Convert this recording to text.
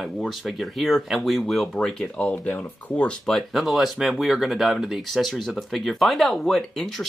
Wars figure here, and we will break it all down, of course. But nonetheless, man, we are going to dive into the accessories of the figure, find out what interesting